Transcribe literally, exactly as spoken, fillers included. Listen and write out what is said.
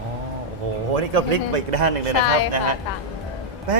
โอ้โห นี่ก็พลิกไปอีกด้านหนึ่งเลยนะครับ ใช่ นะฮะ ค่ะต่าง แป้ง